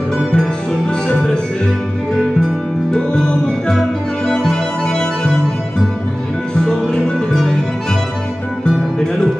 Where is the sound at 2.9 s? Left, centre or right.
Centre.